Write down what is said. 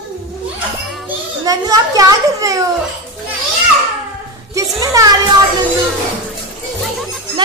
नन्नू आप क्या कर रहे हो? किसमें नहा रहे हो आप नन्नू?